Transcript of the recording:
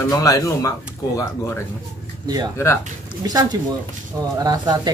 Memang lain lomak ko kak goreng. Iya. Ya dak? Bisa cubo rasa.